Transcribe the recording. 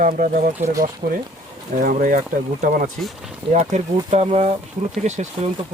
আমরা ব্যবহার করে রস করে আমরা এই একটা গুড়টা বানাচ্ছি। এই আখের গুড়টা আমরা শুরু থেকে শেষ পর্যন্ত।